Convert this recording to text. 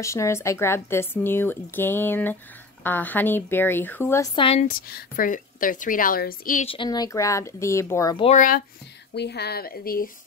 I grabbed this new Gain Honey Berry Hoola scent for their $3 each, and I grabbed the Bora Bora. We have the